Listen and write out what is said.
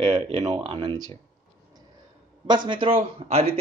એનો આનંદ છે. બસ મિત્રો, આ રીતે.